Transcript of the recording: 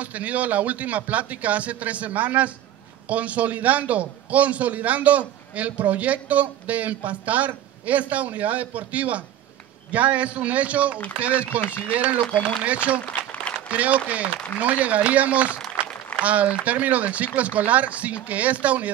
Hemos tenido la última plática hace 3 semanas, consolidando el proyecto de empastar esta unidad deportiva. Ya es un hecho, ustedes considérenlo como un hecho. Creo que no llegaríamos al término del ciclo escolar sin que esta unidad